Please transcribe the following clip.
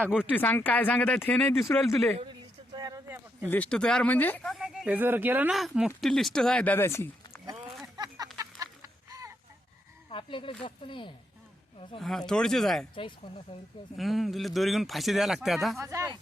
गोष्टी सांग, काय सांगत आहे ते नाही दिसू राहिलं तुले. लिस्ट तयार म्हणजे ते जर केलं ना, मोठी लिस्टच आहे दादाची. आपल्याकडे जास्त नाही आहे. हा, थोडीशीच आहे. 40-50 हजार रुपये. तुला दोरी घेऊन फाशी द्यायला लागते आता.